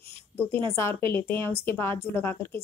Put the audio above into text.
2-3 हज़ार रुपये लेते हैं, उसके बाद जो लगा करके।